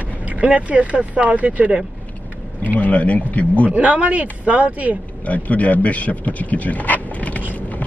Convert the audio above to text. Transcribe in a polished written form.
It tastes so salty today. Man, like them cook it good. Normally it's salty. Like today, I best chef touch the kitchen.